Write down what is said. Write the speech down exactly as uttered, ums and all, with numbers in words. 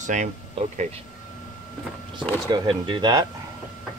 Same location. So let's go ahead and do that.